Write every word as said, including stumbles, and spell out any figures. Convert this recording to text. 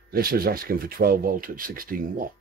This is asking for twelve volt at sixteen watt.